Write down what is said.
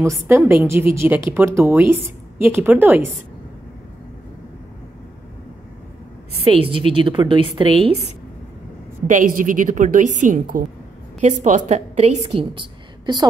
Vamos também dividir aqui por 2 e aqui por 2. 6 dividido por 2, 3. 10 dividido por 2, 5. Resposta, 3 quintos. Pessoal,